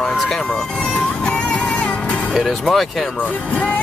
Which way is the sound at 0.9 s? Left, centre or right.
Centre.